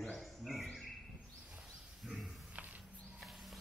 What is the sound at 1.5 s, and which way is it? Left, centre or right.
Wild animals, centre.